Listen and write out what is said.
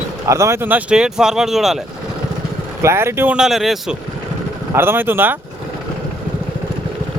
అర్థమవుతుందా? Straight forward చూడాలి, clarity ఉండాలి రేసు. అర్థమవుతుందా?